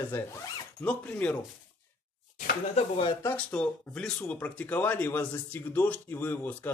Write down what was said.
За это. Но, к примеру, иногда бывает так, что в лесу вы практиковали, и вас застиг дождь, и вы его, скажем,